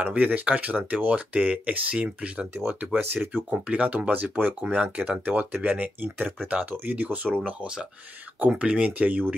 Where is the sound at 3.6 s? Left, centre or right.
Right.